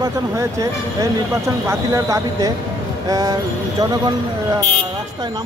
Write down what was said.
নির্বাচন হয়েছে, এই নির্বাচন বাতিলের দাবিতে জনগণ রাস্তায় নাম।